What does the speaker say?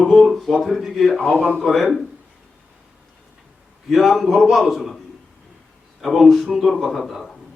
প্রভুর পথের দিকে আহ্বান করেন জ্ঞান গর্ভ আলোচনা দিয়ে এবং সুন্দর কথার দ্বারা।